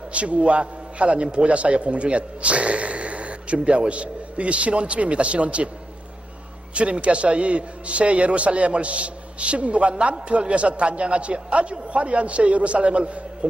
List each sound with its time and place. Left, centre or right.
0.1 s a man's voice: right
6.7 s a man's voice: right